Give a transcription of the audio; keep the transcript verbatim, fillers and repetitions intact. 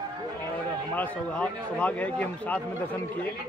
और हमारा सौभाग्य है कि हम साथ में दर्शन किए।